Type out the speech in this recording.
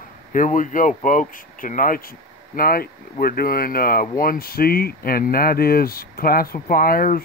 Here we go, folks. Tonight's night, we're doing 1C, and that is classifiers.